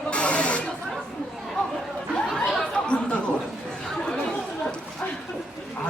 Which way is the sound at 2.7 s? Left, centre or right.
Left.